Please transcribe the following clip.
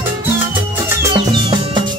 (no speech)